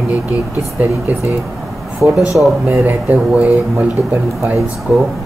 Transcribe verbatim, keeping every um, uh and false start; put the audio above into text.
कि किस तरीके से फ़ोटोशॉप में रहते हुए मल्टीपल फाइल्स को।